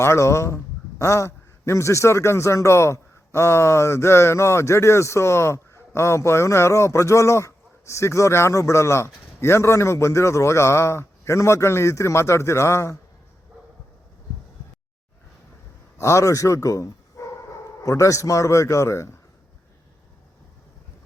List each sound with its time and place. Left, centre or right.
0.0 s a man's voice: left
16.0 s a man's voice: left